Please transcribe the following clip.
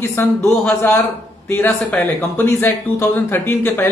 कि सन 2013 से पहले, कंपनीज एक्ट 2013 के पहले।